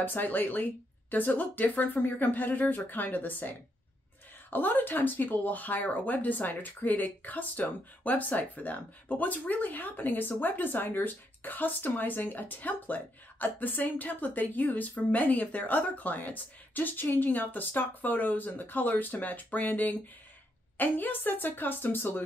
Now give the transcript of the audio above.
Website lately? Does it look different from your competitors or kind of the same? A lot of times people will hire a web designer to create a custom website for them. But what's really happening is the web designer's customizing a template, the same template they use for many of their other clients, just changing out the stock photos and the colors to match branding. And yes, that's a custom solution.